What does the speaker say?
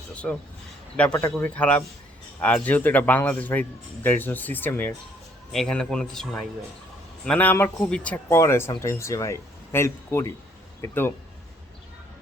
So ব্যাপারটা খুবই খারাপ। আর যেহেতু এটা বাংলাদেশ ভাই, there is no system here, এখানে কোনো কিছু নাই ভাই। মানে আমার খুব ইচ্ছা করে সামটাইমস যে ভাই হেল্প করি, কিন্তু।